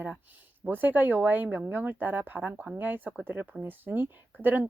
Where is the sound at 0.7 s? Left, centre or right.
Right.